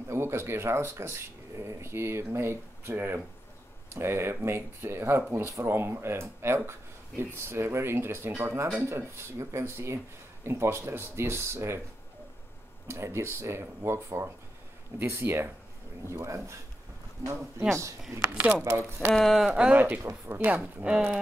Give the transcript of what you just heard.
Lukas Gaižauskas, he made harpoons from elk. It's a very interesting ornament, and you can see in posters this work for this year. You and now, please, so about thematic of